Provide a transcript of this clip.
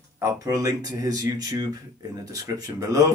I'll put a link to his YouTube in the description below.